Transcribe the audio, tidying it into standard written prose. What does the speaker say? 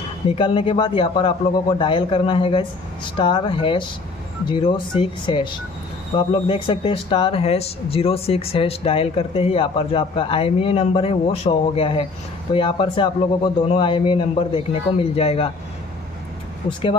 निकालने के बाद यहाँ पर आप लोगों को डायल करना है गाइस *#06#। तो आप लोग देख सकते हैं *#06# डायल करते ही यहाँ पर जो आपका IMEI number है वो शो हो गया है। तो यहाँ पर से आप लोगों को दोनों IMEI number देखने को मिल जाएगा। उसके बाद।